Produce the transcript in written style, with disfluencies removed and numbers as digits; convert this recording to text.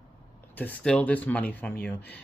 To steal this money from you.